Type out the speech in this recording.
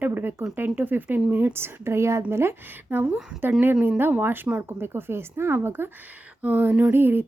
ಬಿಡಬೇಕು. 10 to 15 minutes dry ಆದಮೇಲೆ ನಾವು ತಣ್ಣೀರಿನಿಂದ ವಾಶ್ ಮಾಡ್ಕೊಬೇಕು ಫೇಸ್ನ. ಆವಾಗ ನೋಡಿ, ಈ ರೀತಿ.